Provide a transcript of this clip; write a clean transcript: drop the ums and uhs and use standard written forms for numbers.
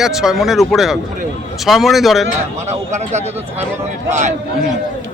6 মনের উপরে হবে, 6 মনই ধরেন। মানে ওখানে যাতে তো 6 মণ উনি পায়।